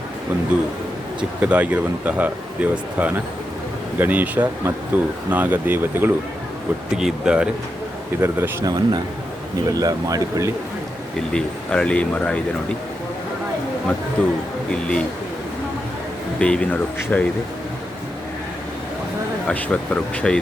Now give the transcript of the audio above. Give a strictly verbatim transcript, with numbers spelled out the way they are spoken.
ಒಂದು ಚಿಕ್ಕದಾಗಿರುವಂತಹ ದೇವಸ್ಥಾನ. ಗಣೇಶ ಮತ್ತು ನಾಗದೇವತೆಗಳು ಒಟ್ಟಿಗೆ ಇದ್ದಾರೆ. ಇದರ ದರ್ಶನವನ್ನು ನೀವೆಲ್ಲ ಮಾಡಿಕೊಳ್ಳಿ. ಇಲ್ಲಿ ಅರಳಿ ಮರ ಇದೆ ನೋಡಿ, ಮತ್ತು ಇಲ್ಲಿ ಬೇವಿನ ವೃಕ್ಷ ಇದೆ, ಅಶ್ವತ್ಥ ವೃಕ್ಷ ಇದೆ.